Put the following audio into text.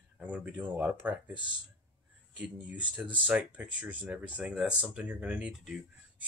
I'm going to be doing a lot of practice, getting used to the sight pictures and everything. That's something you're going to need to do.